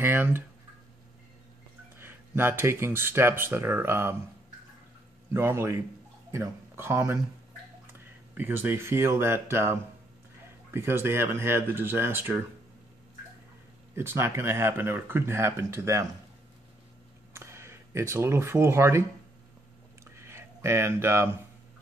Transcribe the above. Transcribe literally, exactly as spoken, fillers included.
Hand, not taking steps that are um, normally, you know, common, because they feel that um, because they haven't had the disaster, it's not gonna happen or it couldn't happen to them. It's a little foolhardy, and um,